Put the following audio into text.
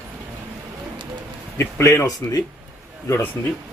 ఇది ప్లేన్ వస్తుంది, ఇది కూడా వస్తుంది.